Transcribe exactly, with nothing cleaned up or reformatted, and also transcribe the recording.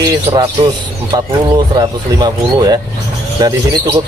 seratus empat puluh, seratus lima puluh ya. Nah, di sini cukup.